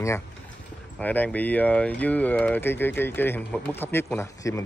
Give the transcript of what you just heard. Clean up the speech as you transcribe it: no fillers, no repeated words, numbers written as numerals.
Nha. Đang bị dưới cái mức thấp nhất luôn nè. Khi mình.